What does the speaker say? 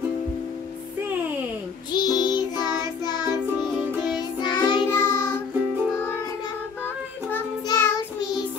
Sing. Jesus loves me, this I know, for the Bible tells me.